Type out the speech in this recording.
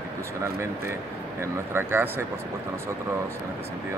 Institucionalmente en nuestra casa y por supuesto nosotros en este sentido.